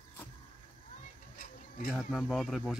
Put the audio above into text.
دیگه حتما باید بره.